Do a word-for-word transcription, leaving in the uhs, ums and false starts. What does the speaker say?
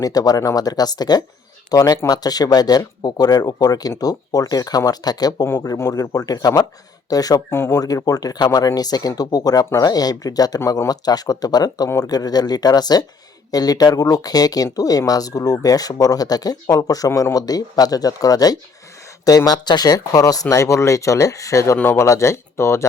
নিতে পারেন আমাদের কাছ থেকে। তো অনেক মাছ চাষি ভাইদের পুকুরের উপরে কিন্তু পোলট্রির খামার থাকে, মুরগির মুরগির পোলট্রির খামার। তো এসব মুরগির পোলট্রির খামারের নিচে কিন্তু পুকুরে আপনারা এই হাইব্রিড জাতের মাগুর মাছ চাষ করতে পারেন। তো মুরগির যে লিটার আছে, এই লিটারগুলো খেয়ে কিন্তু এই মাছগুলো বেশ বড় হয়ে থাকে, অল্প সময়ের মধ্যেই বাজারজাত করা যায়। তো এই মাছ চাষে খরচ নাই বললেই চলে, সেজন্য বলা যায়। তো।